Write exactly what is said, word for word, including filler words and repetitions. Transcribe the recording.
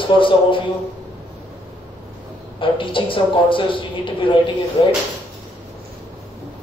For some of you. I'm teaching some concepts, you need to be writing it, right?